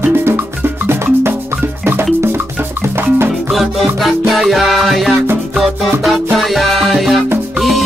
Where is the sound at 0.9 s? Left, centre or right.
Right.